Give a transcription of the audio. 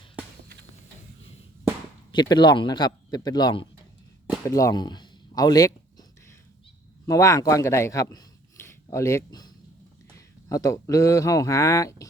เฮ็ดเป็นร่องนะครับ เป็นร่อง เป็นร่อง เอาเหล็ก มาวางก่อนก็ได้ครับ เอาเหล็ก เอาตกหรือเฮาหา